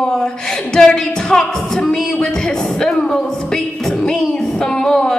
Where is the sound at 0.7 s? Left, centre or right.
Centre.